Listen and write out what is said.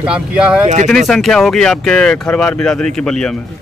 काम किया है। कितनी संख्या होगी आपके खरवार बिरादरी की बलिया में?